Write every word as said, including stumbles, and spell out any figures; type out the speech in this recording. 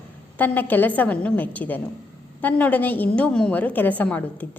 ತನ್ನ ಕೆಲಸವನ್ನು ಮೆಚ್ಚಿದನು. ನನ್ನೊಡನೆ ಇನ್ನೂ ಮೂವರು ಕೆಲಸ ಮಾಡುತ್ತಿದ್ದರು.